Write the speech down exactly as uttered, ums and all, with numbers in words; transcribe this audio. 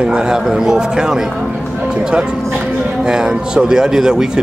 That happened in Wolfe County, Kentucky. And so the idea that we could